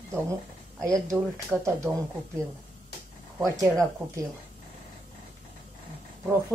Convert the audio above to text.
Дом, а я дурочка-то дом купила, квартира купила. Прошлый.